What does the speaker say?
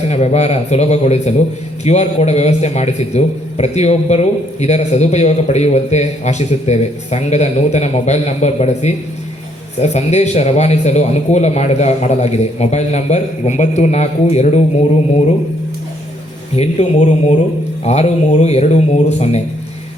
ವ್ಯವಹಾರ ಸುಲಭಗೊಳಿಸಲು QR code ವ್ಯವಸ್ಥೆ ಮಾಡಿಸಿದ್ದು, ಪ್ರತಿಯೊಬ್ಬರೂ ಇದರ ಸದುಪಯೋಗ ಪಡೆಯುವಂತೆ ಆಶಿಸುತ್ತೇವೆ. ಸಂಘದ ನೂತನ ಮೊಬೈಲ್ ನಂಬರ್ ಬಳಸಿ ಸಂದೇಶ ರವಾನಿಸಲು ಅನುಕೂಲ ಮಾಡಲಾಗಿದೆ. Mobile number 9423383363 230.